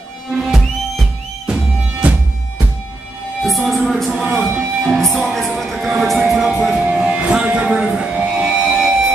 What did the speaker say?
The song's about Toronto. The song is about the garbage we put up with and how to get rid of it.